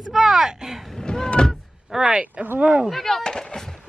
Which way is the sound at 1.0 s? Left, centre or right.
Left.